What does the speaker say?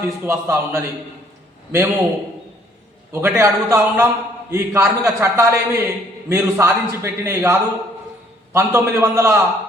తీసుకువస్తా ఉన్నది. మేము ఒకటే అడుగుతా ఉన్నాం, ఈ కార్మిక చట్టాలేమి మీరు సాధించి పెట్టినవి కాదు. 1900.